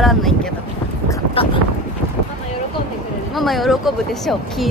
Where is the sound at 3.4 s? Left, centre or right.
Centre.